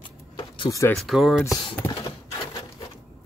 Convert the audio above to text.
Two stacks of cards.